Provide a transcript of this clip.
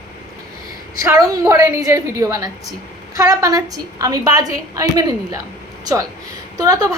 সাড়ম্বরে নিজের ভিডিও বানাচ্ছি, খারাপ বানাচ্ছি, আমি বাজে, আমি মেনে নিলাম, চল। তোরা তো।